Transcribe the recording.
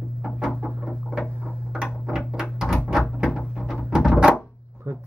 Put